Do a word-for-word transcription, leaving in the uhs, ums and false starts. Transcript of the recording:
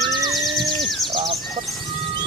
Ih, rapet.